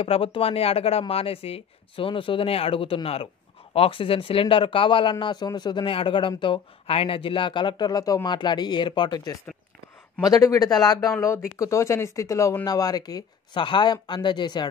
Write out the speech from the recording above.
ప్రభుత్వాన్ని అడగడం మానేసి సోను సూద్నే అడుగుతున్నారు. ఆక్సిజన్ సిలిండర్ కావాలన్నా సోను సూద్నే అడగడంతో ఆయన జిల్లా కలెక్టర్లతో మాట్లాడి ఏర్పాటు చేస్తున్నారు. మొదటి విడత లాక్డౌన్లో దిక్కుతోచని స్థితిలో ఉన్న వారికి సహాయం అందజేశాడు.